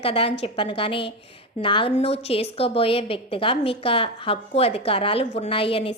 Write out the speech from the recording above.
కదా అని చెప్పాను, కానీ నన్ను చేసుకోబోయే వ్యక్తిగా మీకు హక్కు అధికారాలు ఉన్నాయి అని.